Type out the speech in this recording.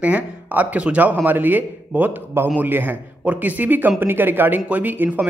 हैं। आपके सुझाव हमारे लिए बहुत बहुमूल्य हैं और किसी भी कंपनी का रिगार्डिंग कोई भी इंफॉर्मेशन।